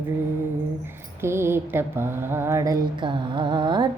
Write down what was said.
கேட்ட பாடல்.